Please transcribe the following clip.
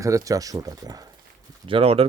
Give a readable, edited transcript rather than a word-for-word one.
1400 টাকা। যারা অর্ডার।